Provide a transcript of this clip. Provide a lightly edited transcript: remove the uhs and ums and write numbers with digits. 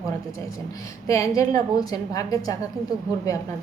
করাতে চাইছেন। তো অ্যাঞ্জেলরা বলছেন ভাগ্যের চাকা কিন্তু ঘুরবে আপনার।